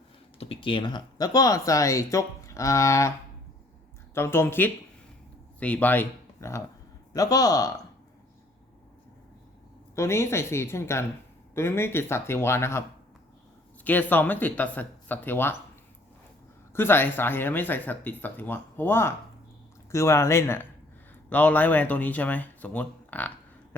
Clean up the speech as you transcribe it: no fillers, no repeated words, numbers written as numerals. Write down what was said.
ตัวปิดเกมนะครับแล้วก็ใส่จก จอมโจมคิด สี่ใบนะครับ แล้วก็ ตัวนี้ใส่สี่เช่นกัน ตัวนี้ไม่ติดสัตว์เทวะนะครับ เกรดสองไม่ติดตัดสัตว์เทวะ คือใส่สาเหตุไม่ใส่สัตว์ติดสัตว์เทวะ เพราะว่า คือเวลาเล่นอ่ะ เรา ride van ตัวนี้ใช่ไหมสมมติ